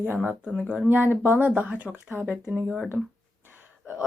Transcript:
Anlattığını gördüm. Yani bana daha çok hitap ettiğini gördüm.